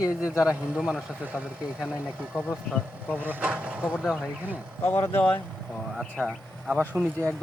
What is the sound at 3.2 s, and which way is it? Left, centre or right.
Speech, right.